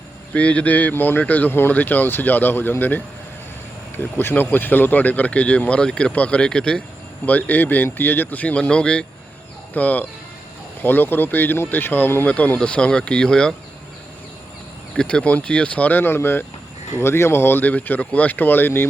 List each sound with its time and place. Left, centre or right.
0.3 s speech: left
7.3 s speech: left
9.7 s speech: left
12.2 s speech: left
14.9 s speech: centre
16.0 s speech: left